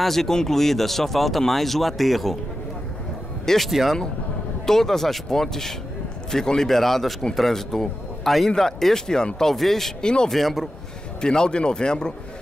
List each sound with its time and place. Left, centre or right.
0.0 s speech: centre
3.5 s speech: centre
4.6 s speech: centre
6.7 s a man's voice: centre
10.0 s a man's voice: left
10.3 s speech: centre
11.1 s a man's voice: left